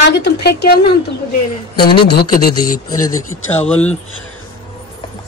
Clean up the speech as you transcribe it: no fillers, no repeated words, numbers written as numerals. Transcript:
आगे तुम फेंक के आओ ना, हम तुमको दे रहे हैं। नंदिनी धो के दे देगी। पहले देखिए चावल।